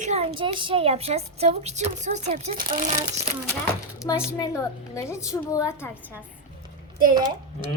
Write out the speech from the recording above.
İlk önce şey yapacağız. Tavuk için sos yapacağız. Ondan sonra marshmallowları çubuğa takacağız. Dede.